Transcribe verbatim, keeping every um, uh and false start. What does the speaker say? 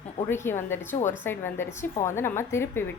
உருகி வந்துடுச்சு, ஒரு சைடு வந்துடுச்சு. இப்போ வந்து நம்ம திருப்பி விட்டு.